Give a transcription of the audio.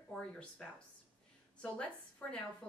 Or your spouse. So let's for now focus.